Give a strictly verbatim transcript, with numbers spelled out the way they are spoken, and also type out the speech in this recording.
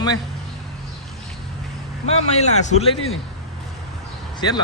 ไหม มาใหม่ล่าสุดเลยดินี่ เสียหรอ